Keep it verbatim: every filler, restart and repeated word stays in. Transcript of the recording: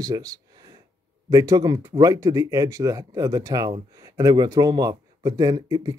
They took him right to the edge of the, of the town, and they were gonna throw him off. But then it